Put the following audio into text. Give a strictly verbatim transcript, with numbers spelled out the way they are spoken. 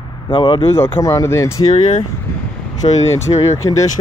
Now what I'll do is I'll come around to the interior, show you the interior condition.